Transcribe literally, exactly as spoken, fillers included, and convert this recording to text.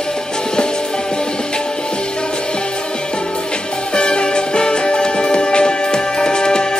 (no speech)